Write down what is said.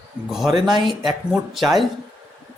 ঘরে নাই এক মুঠ চাইল।